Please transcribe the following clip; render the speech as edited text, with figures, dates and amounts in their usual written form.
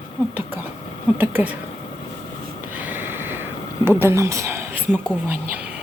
Отаке буде нам смакування.